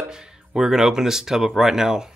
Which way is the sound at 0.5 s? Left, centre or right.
Centre.